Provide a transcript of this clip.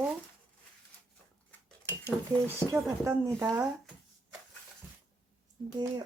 이렇게 식혀봤답니다. 근데